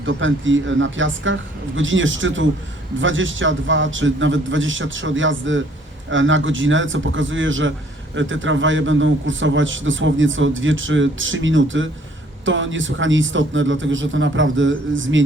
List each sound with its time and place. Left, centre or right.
0.0 s a man's voice: right